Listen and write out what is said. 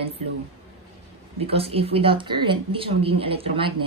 Flow. Because if without current, hindi siya magiging electromagnet.